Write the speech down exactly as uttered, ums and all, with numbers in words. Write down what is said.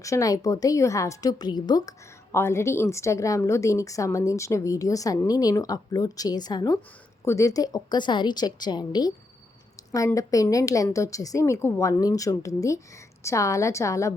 అయిపోతే you have to pre book. Already ఇన్స్టాగ్రామ్లో దీనికి సంబంధించిన వీడియోస్ అన్నీ నేను అప్లోడ్ చేశాను, కుదిరితే ఒక్కసారి చెక్ చేయండి. And pendant length వచ్చేసి మీకు వన్ ఇంచ్ ఉంటుంది. చాలా చాలా.